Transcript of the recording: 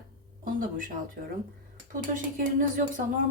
Onu da boşaltıyorum. Pudra şekeriniz yoksa normal.